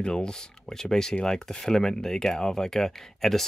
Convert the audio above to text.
Noodles, which are basically like the filament that you get out of like a Edison.